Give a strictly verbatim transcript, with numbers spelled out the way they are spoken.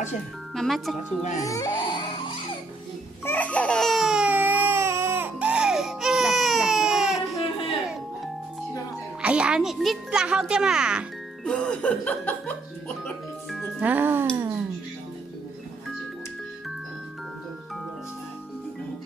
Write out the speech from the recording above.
妈妈在。来来。哎呀，你你拿好点嘛。啊。